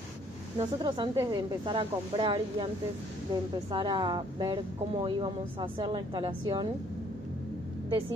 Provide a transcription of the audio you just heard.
Nosotros, antes de empezar a comprar y antes de empezar a ver cómo íbamos a hacer la instalación, decidimos